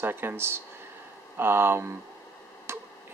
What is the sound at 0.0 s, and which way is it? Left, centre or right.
Speech, right.